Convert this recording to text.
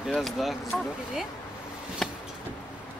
Biraz daha hızlı. Aferin.